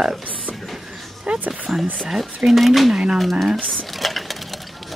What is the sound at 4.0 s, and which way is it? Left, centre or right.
Sewing machine, centre.